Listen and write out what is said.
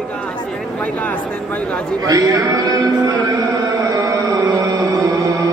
Stand by ka, stand by ka.